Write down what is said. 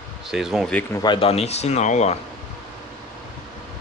Vocês vão ver que não vai dar nem sinal lá.